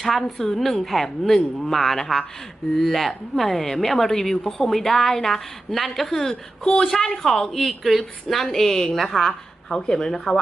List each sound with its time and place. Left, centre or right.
0.0 s a woman's voice: centre
6.6 s a man's voice: left
6.9 s speech: centre
9.7 s speech: centre